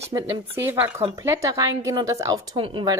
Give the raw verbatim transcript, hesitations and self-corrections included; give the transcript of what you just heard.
Mit einem Zewa komplett da reingehen und das auftunken, weil